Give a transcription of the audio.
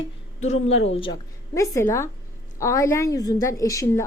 durumlar olacak. Mesela ailen yüzünden eşinle